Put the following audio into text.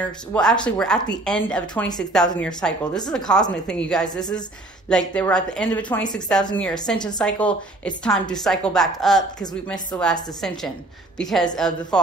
Well, actually, we're at the end of a 26,000 year cycle. This is a cosmic thing, you guys. This is like they were at the end of a 26,000 year ascension cycle. It's time to cycle back up because we missed the last ascension because of the fall.